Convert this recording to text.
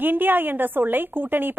India என்ற சொல்லை கூட்டணி.